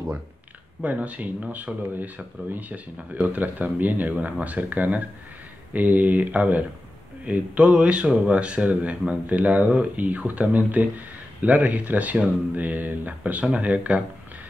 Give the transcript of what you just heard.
Bueno, sí, no solo de esa provincia, sino de otras también y algunas más cercanas. A ver, todo eso va a ser desmantelado y justamente la registración de las personas de acá.